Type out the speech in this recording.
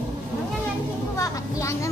오늘은 친구와 같이 하는.